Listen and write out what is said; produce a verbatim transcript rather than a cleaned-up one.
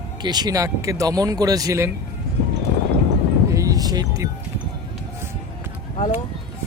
কেশিনাগকে দমন করেছিলেন। এই সেই হ্যালো।